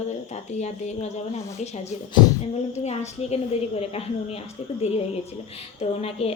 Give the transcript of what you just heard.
তাড়াতাড়ি আর দেরি করা যাবে না, আমাকে সাজিয়ে দাও। আমি বললাম তুমি আসলে কেন দেরি করে, কারণ উনি আসতে একটু দেরি হয়ে গেছিলো। তো ওনাকে।